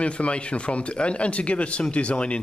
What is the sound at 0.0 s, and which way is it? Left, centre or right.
Speech, left.